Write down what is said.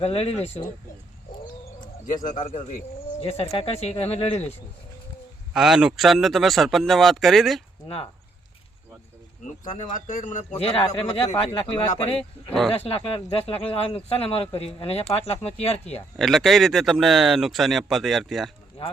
લડી લઈશું. જે સરકાર કરતી. જે સરકાર કરશે એ અમે લડી લઈશું. આ નુકસાનનું તમે સરપંચને વાત કરી હતી? ના. નુકસાનની વાત કરી તો મને જે રાત્રે મેં જ્યાં 5 લાખની વાત કરી, 10 લાખ, 10 લાખનું આ નુકસાન અમારું કર્યું અને જે 5 લાખમાં તૈયાર થયા. એટલે કઈ રીતે તમને નુકસાની આપવા તૈયાર થયા? આ.